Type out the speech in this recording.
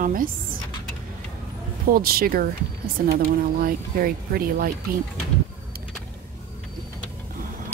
Promise. Pulled Sugar. That's another one I like. Very pretty light pink.